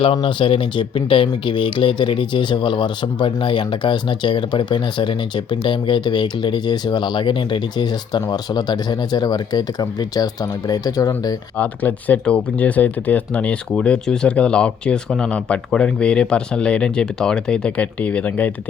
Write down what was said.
ఎలా ఉన్నా సరే నేను చెప్పిన టైంకి వెహికల్ అయితే రెడీ చేసి ఇవ్వాలి. వర్షం పడినా, ఎండ కాసినా, చీకటి పడిపోయినా సరే నేను చెప్పిన టైంకి అయితే వెహికల్ రెడీ చేసి ఇవ్వాలి. అలాగే నేను రెడీ చేసేస్తాను. వర్షంలో తడిసైనా సరే వర్క్ అయితే కంప్లీట్ చేస్తాను. ఇప్పుడైతే చూడండి, పాత clutch set open చేసి అయితే తీస్తున్నాను. ఈ స్కూటర్ చూసారు కదా, లాక్ చేసుకున్నాను. పట్టుకోవడానికి వేరే పర్సన్ లేడని చెప్పి తాడుతో అయితే కట్టి ఈ విధంగా అయితే.